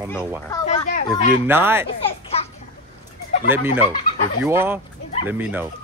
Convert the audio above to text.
Don't know why. If you're not, let me know. If you are, let me know.